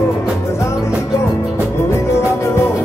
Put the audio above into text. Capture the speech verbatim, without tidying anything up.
'Cause I'll be gone. We go rock and roll.